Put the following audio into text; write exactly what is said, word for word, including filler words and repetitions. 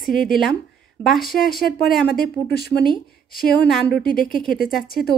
ছিঁড়ে দিলাম। বাসায় আসার পরে আমাদের পুটুসমণি সেও নান রুটি দেখে খেতে চাচ্ছে, তো।